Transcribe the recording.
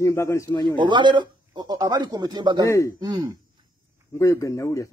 Mitimbagano simanyi. Olwaleero abali ku mitimbagano. Ngoye gwe nawulira.